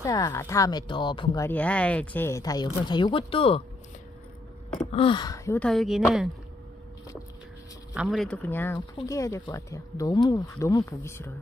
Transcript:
자, 다음에 또 분갈이 할 제 다육은, 자, 요것도, 요 다육이는 아무래도 그냥 포기해야 될 것 같아요. 너무 너무 보기 싫어요.